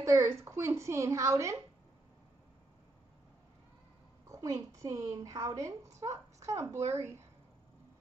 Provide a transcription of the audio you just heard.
Panthers, Quinton Howden. Quinton Howden. It's kind of blurry.